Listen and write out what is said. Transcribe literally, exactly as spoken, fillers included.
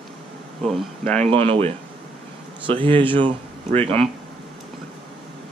Boom, that ain't going nowhere. So here's your rig. I'm.